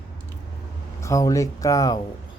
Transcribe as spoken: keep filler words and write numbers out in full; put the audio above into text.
เข้าเลขเก้า